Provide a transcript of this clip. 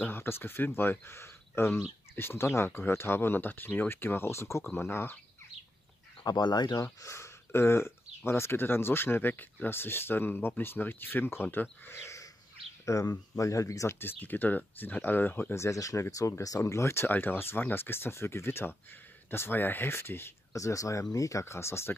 Habe das gefilmt, weil ich einen Donner gehört habe und dann dachte ich mir, jo, ich gehe mal raus und gucke mal nach. Aber leider war das Gitter dann so schnell weg, dass ich dann überhaupt nicht mehr richtig filmen konnte. Weil halt, wie gesagt, die Gitter sind halt alle sehr, sehr schnell gezogen gestern. Und Leute, Alter, was war denn das gestern für Gewitter? Das war ja heftig. Also das war ja mega krass, was da